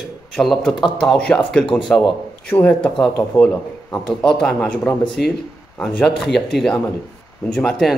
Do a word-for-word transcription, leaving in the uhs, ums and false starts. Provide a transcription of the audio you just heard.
ان شاء الله بتتقطعوا شقف كلكم سوا. شو هالتقاطع بولا؟ عم تتقاطع مع جبران باسيل؟ عن جد خيبتي لي املي. من جمعتين.